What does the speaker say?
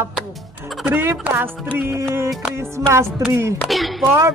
3 plus 3, Christmas tree. 4.